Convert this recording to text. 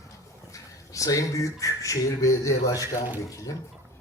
Sayın Büyükşehir Belediye Başkan Vekilim,